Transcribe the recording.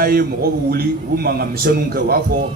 Ye mɔgɔw bɛ wuli, u bɛ mankan misɛnninw kɛ, u b'a fɔ.